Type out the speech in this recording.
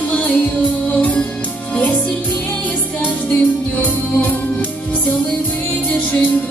Моем, я сильнее с каждым днем, все мы выдержим.